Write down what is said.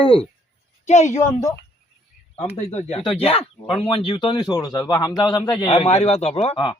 કે ગયો આમ તો? આમ થઈ તો જ્યાં. એ તો જ્યાં, પણ હું જીવતો નહીં છોડું સર, સમજાવો, સમજાય. હવે મારી વાત સાંભળો. હા.